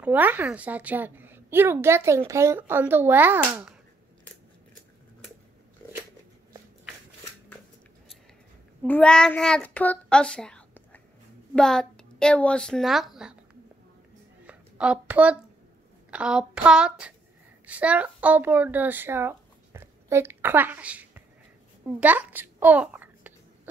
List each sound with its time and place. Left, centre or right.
0.0 s a woman's voice: centre
8.8 s a child's voice: centre
14.4 s a sound: centre
16.1 s speech: centre
21.8 s babbling: centre